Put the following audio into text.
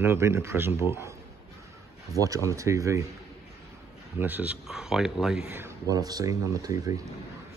Never been to prison, but I've watched it on the TV, and this is quite like what I've seen on the TV.